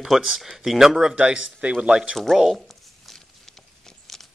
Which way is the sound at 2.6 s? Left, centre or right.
Centre.